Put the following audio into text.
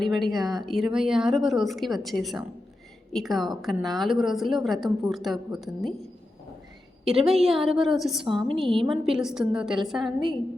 వడివడిగా 26వ రోజుకి వచ్చేసాం. ఇక ఒక 4 రోజుల్లో వ్రతం పూర్తయిపోతుంది. 26వ రోజు స్వామిని ఏమని పిలుస్తుందో తెలుసా అండి?